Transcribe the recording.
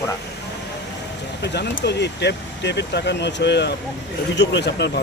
করা। আপনি জানেন তো যে ট্যাবের টাকা ৯-৬ অভিযোগ রয়েছে আপনার।